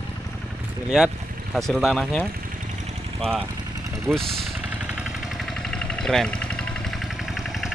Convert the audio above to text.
Lihat hasil tanahnya. Wah, bagus. Keren.